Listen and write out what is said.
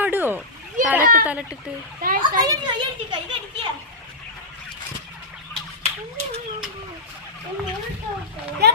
ചാടുവോ? തലട്ടിട്ട്. കൈ കടിക്കുക.